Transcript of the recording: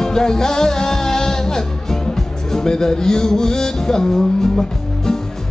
Yeah, yeah. Tell me that you would come.